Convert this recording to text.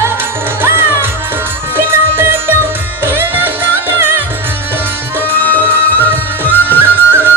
কি নামে ডাকিলে তারে।